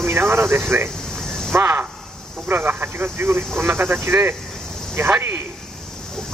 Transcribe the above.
見ながらですね、まあ僕らが8月15日こんな形でやはり。